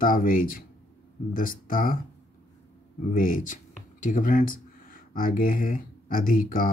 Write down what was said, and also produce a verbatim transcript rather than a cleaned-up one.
दस्तावेज, ठीक है फ्रेंड्स। आगे है अधिकार।